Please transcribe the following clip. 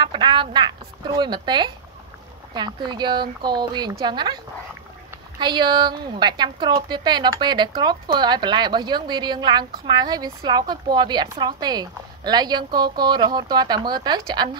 ផ្ដើមដាក់ត្រួយម្ទេសចា គឺយើងកូរវាអញ្ចឹងណា ហើយយើងមិនបាច់ចាំគ្របទៀតទេ។ នៅពេលដែលគ្របធ្វើឲ្យបន្លែរបស់យើងវារាងឡើងខ្មៅ ហើយវាស្លោក ហើយពណ៌វាអត់ស្រស់ទេ។ ឥឡូវយើងកូររហូតទាល់តែមើលទៅឆ្អិន។